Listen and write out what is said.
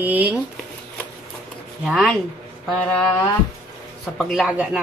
Yan, para sa paglaga na.